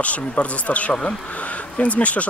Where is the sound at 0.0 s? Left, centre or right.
Left.